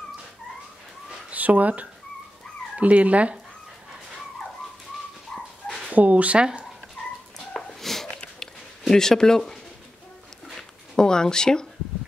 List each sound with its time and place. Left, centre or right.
1.3 s speech: right
5.3 s dog: centre
5.9 s speech: right
7.5 s a sound: centre
11.0 s speech: centre